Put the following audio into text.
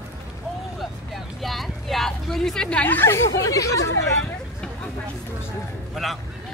Oh, yeah. Yeah. When you said 90. Voilà.